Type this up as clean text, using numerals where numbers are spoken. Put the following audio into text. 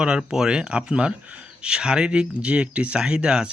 করার পরে আপনার শারীরিক যে একটি চাহিদা আছে।